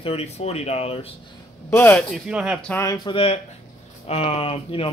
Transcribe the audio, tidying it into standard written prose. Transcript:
$30, $40. But if you don't have time for that, you know,